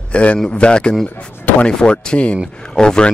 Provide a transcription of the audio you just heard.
Back in 2014 over in